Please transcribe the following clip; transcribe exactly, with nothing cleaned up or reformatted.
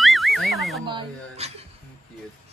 Ayun o, ayan. Ang cute.